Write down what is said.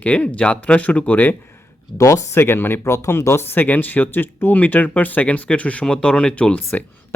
যাত্রা শুরু করে 10 সেকেন্ড, মানে প্রথম 10 সেকেন্ড সে হচ্ছে 2 metre per second square সুষম ত্বরণে চলছে।